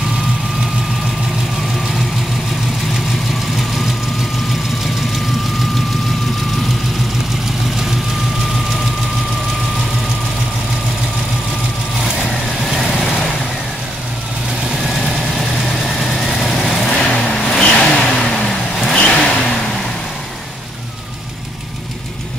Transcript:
(no speech)